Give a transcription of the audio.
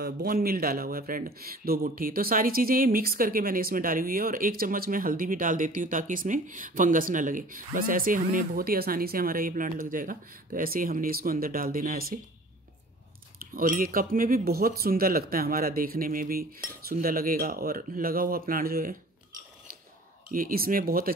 Bone meal डाला हुआ है फ्रेंड, 2 मुट्ठी। तो सारी चीज़ें ये मिक्स करके मैंने इसमें डाली हुई है और 1 चम्मच मैं हल्दी भी डाल देती हूँ ताकि इसमें फंगस ना लगे। बस ऐसे हमने बहुत ही आसानी से हमारा ये प्लांट लग जाएगा। तो ऐसे ही हमने इसको अंदर डाल देना ऐसे। और ये कप में भी बहुत सुंदर लगता है हमारा, देखने में भी सुंदर लगेगा। और लगा हुआ प्लांट जो है ये इसमें बहुत।